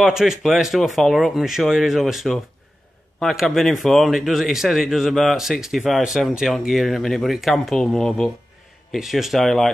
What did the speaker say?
To his place, do a follow up and show you his other stuff. Like I've been informed, it does. He says it does about 65, 70 on gear in a minute, but it can pull more, but it's just how he likes.